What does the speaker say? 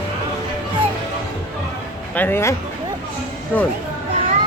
ไปเลยไหม นู่น